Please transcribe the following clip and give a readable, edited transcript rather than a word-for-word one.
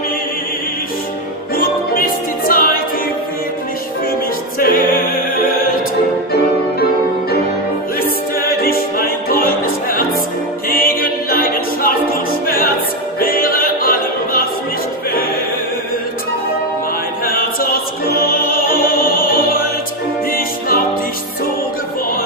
Mich und misst die Zeit, die wirklich für mich zählt. Rüste dich, mein goldenes Herz, gegen Leidenschaft und Schmerz, wehre allem, was mich quält. Mein Herz aus Gold, ich hab dich so gewollt.